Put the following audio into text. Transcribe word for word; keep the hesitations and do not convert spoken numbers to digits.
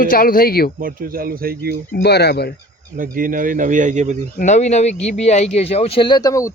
ચાલુ થઈ ગયું. મરચું ચાલુ થઈ ગયું. બરાબર. અને ઘી નવી નવી આવી ગઈ બધી. નવી નવી ઘી બી આવી ગઈ છે. હવે છેલ્લે તમે.